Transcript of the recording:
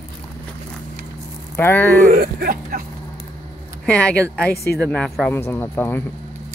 Burn. I guess I see the math problems on the phone.